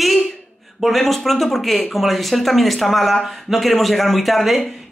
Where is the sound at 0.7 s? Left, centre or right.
Centre.